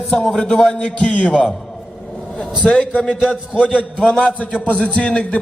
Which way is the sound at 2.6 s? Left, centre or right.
Centre.